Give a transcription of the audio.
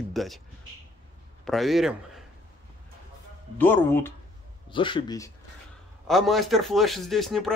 Дать. Проверим. Дорвуд. Зашибись. А мастер флеш здесь не